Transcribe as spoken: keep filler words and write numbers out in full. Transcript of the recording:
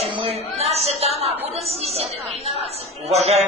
Мы Наши дома будут снесены при реновации. Уважаемые.